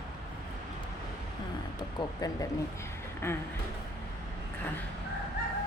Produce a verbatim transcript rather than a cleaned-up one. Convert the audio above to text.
อ่าประกบกันแบบนี้ อ่า ค่ะ